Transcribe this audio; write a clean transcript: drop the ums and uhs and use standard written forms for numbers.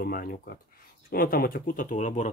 Tudományokat. És gondoltam, hogyha kutató.